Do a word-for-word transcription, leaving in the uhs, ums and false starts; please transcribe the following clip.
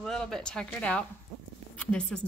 A little bit tuckered out. This is